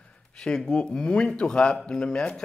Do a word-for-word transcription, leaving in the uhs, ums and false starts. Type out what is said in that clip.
Chegou muito rápido na minha casa.